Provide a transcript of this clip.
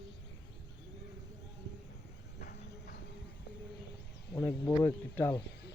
অনেক বড় একটি টাল।